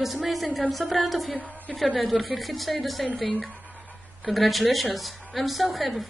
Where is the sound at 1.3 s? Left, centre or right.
Right.